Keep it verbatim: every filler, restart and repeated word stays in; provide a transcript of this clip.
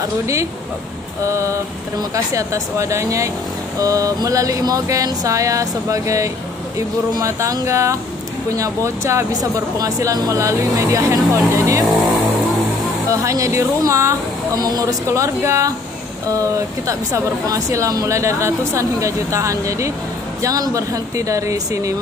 Rudi, eh, terima kasih atas wadahnya. Eh, melalui Imogen, saya sebagai ibu rumah tangga punya bocah bisa berpenghasilan melalui media handphone. Jadi eh, hanya di rumah eh, mengurus keluarga, eh, kita bisa berpenghasilan mulai dari ratusan hingga jutaan. Jadi jangan berhenti dari sini.